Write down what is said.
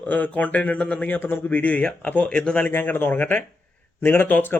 Content ഉണ്ടെന്നുണ്ടെങ്കിൽ അപ്പോൾ നമുക്ക് വീഡിയോ ചെയ്യാം. അപ്പോൾ എന്നാലും ഞാൻ കിടന്ന് ഉറങ്ങട്ടെ. നിങ്ങളുടെ തോട്ട്സ്.